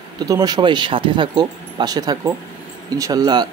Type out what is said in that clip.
তো তোমরা সবাই সাথে থাকো, পাশে থাকো, ইনশাল্লাহ।